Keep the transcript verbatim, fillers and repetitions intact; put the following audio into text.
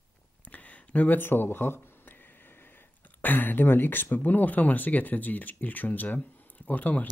Növbəti suala baxaq. Deməli, x, bunu ortaq məxrəcə gətirəcəyik ilk, ilk öncə. Ortaq məxrəcə.